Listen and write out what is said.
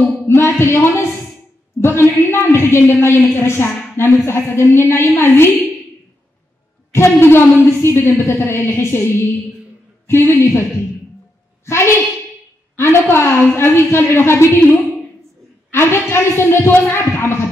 ማትል የሆነስ ብቕንዕና እንድሕር ጀሚርናዮ መጨረሻ ናብ ምብፃሕ ፀገም እኒአና እዩማ። እዚ ከም ግዜያዊ መንግስቲ ብደንቢ ተተረአየ ዝሐሸ እዩ ክብል ይፈቱ። ካሊእ ኣነ እኳ ኣብዚ ከልዕሎ ከቢድ እዩ፣ ኣብ ደቂ ኣንስትዮ እንደተወፅዓ ብጣዕሚ።